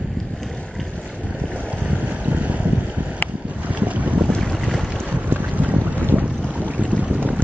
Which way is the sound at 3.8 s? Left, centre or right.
Right.